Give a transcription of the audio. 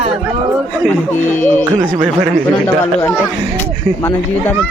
మనకి వాళ్ళు అంటే మన జీవితాన్ని.